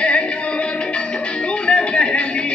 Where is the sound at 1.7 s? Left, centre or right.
Left.